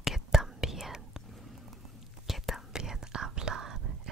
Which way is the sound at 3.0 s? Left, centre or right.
Right.